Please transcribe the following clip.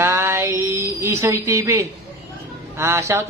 Kay Isoy TV. Shout